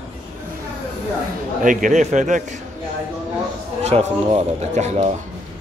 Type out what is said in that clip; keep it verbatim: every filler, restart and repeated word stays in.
اي griffe هذاك، شاف ال noir هذاك كحلة.